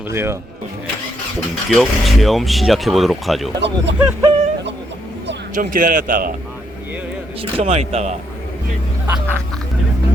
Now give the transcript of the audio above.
보세요. 본격 체험 시작해 보도록 하죠. 좀 기다렸다가 10초만 있다가.